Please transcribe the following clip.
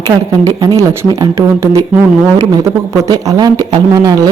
మాట్లాడకండి అని లక్ష్మి అంటూ ఉంటుంది. నువ్వు నోరు మెదపకపోతే అలాంటి అనుమానాలే.